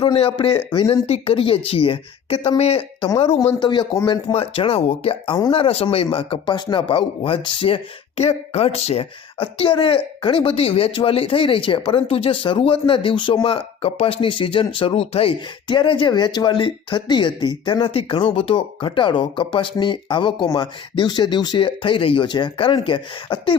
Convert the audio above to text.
મિત્રોને આપણે વિનંતી કરીએ છીએ કે તમે તમારું મંતવ્ય કોમેન્ટમાં જણાવો કે આવનારા સમયમાં કપાસના ભાવ વધશે કે ઘટશે. અત્યારે ઘણી બધી વેચવાલી થઈ રહી છે, પરંતુ જે શરૂઆતના દિવસોમાં કપાસની સિઝન શરૂ થઈ ત્યારે જે વેચવાલી થતી હતી તેનાથી ઘણો બધો ઘટાડો કપાસની આવકોમાં દિવસે દિવસે થઈ રહ્યો છે, કારણ કે અતિ